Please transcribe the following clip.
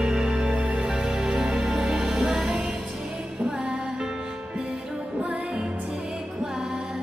ไว้ดีกว่า ปิดเอาไว้ดีกว่า